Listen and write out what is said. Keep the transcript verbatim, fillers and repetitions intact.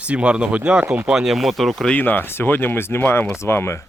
Всім гарного дня, компанія Мотор Україна. Сьогодні ми знімаємо з вами.